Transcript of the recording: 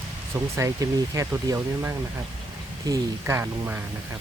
สงสัยจะมีแค่ตัวเดียวนี่มั้งนะครับ ที่กล้าลงมานะครับ